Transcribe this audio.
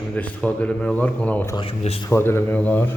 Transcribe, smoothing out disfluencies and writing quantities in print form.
Kimi də istifadə eləmək olar, qonaq otağı kimi də istifadə eləmək olar.